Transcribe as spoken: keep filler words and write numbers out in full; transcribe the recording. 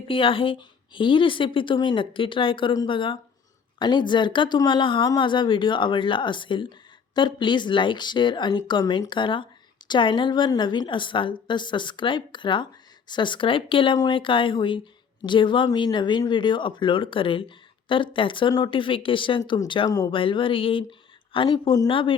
आहे. ही रेसिपी तुम्ही नक्की ट्राय करून बघा आणि जर का तुम्हाला हा माझा व्हिडिओ आवडला असेल तर please like, share आणि कमेंट करा. चॅनलवर नवीन असाल तर सबस्क्राईब करा. सबस्क्राईब केल्यामुळे काय होईल, जेव्हा मी नवीन व्हिडिओ अपलोड करेल तर त्याचं नोटिफिकेशन तुमच्या मोबाईलवर येईल आणि पुन्हा भेट.